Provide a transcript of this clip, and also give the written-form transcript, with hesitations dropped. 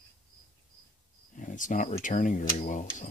And it's not returning very well, so.